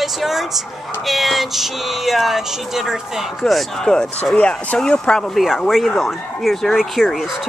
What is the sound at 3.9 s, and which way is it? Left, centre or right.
Speech, centre.